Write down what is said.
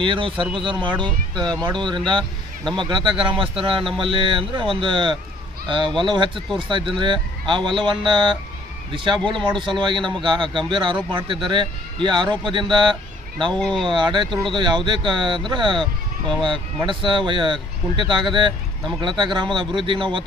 ನೀರು ಸರಬರಾಜು ಮಾಡುವುದರಿಂದ ನಮ್ಮ ಗಳತ ಗ್ರಾಮಸ್ಥರ ನಮ್ಮಲ್ಲಿ ಅಂದರೆ ಒಂದು ಒಲವು ಹೆಚ್ಚು ತೋರಿಸ್ತಾ ಇದ್ದಂದರೆ ಆ ಒಲವನ್ನು ದಿಶಾಭೂಲು ಮಾಡುವ ಸಲುವಾಗಿ ನಮ್ಮ ಗಂಭೀರ ಆರೋಪ ಮಾಡ್ತಿದ್ದಾರೆ. ಈ ಆರೋಪದಿಂದ ನಾವು ಆಡಳಿತಾರೂಢದ ಯಾವುದೇ ಅಂದ್ರೆ ಮನಸ್ಸು ಕುಂಠಿತ ಆಗದೆ ನಮ್ಮ ಗಳತ ಗ್ರಾಮದ ಅಭಿವೃದ್ಧಿಗೆ ನಾವು ಒತ್ತು.